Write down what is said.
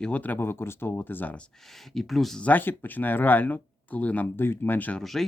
Його треба використовувати зараз. І плюс Захід починає реально, коли нам дають менше грошей.